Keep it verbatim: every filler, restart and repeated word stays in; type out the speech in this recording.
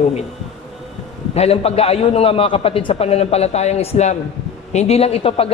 Dahil ang pag-aayuno nga, mga kapatid, sa pananampalatayang Islam, hindi lang ito pag